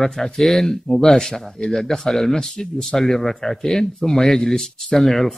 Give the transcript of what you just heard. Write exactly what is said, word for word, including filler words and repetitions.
الركعتين مباشرة، إذا دخل المسجد يصلي الركعتين ثم يجلس يستمع.